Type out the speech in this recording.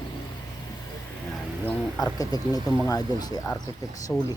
Yan, yung architect nito mga idol, si Architect Suli.